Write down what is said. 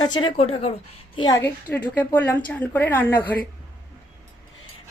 ছেড়ে কোটা করো। তাই আগে একটু ঢুকে পড়লাম চান করে রান্নাঘরে।